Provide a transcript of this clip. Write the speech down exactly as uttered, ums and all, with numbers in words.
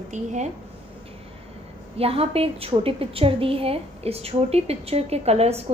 है। यहाँ पे एक छोटी पिक्चर दी है, इस छोटी पिक्चर के कलर्स को।